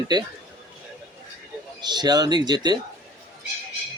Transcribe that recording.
শিয়ালদার দিক যেতে।